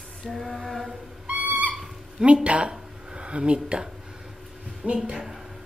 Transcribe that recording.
Mita, Mita, Mita.